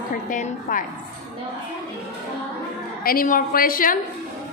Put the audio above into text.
Curtain parts. Any more question?